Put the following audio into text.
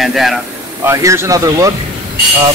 Bandana. Here's another look.